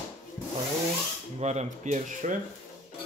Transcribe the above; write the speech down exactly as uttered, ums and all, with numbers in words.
P W, wariant pierwszy.